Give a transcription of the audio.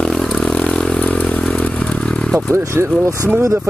Hopefully this shit a little smoother for